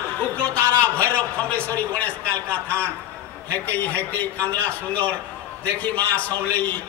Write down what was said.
ଉଗ୍ରତାରା ଭୈରବ ଖମ୍ବେଶ୍ୱରୀ ଗଣେଶ କାଲକା ଥାନ। ହେକେଇ ହେକେଇ କାନ୍ଦଲା ସୁନ୍ଦର ଦେଖି ମା ସମଲେଇ।